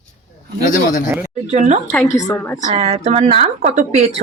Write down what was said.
জন্য। Thank you so much. তোমার নাম, কত পেয়েছো?